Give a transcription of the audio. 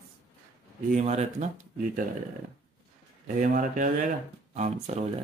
ये हमारा इतना लीटर आ जाएगा। ये हमारा क्या हो जाएगा, आंसर हो जाएगा।